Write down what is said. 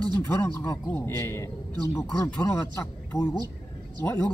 좀 변한 것 같고 예, 예. 좀 뭐 그런 변화가 딱 보이고 와, 여기.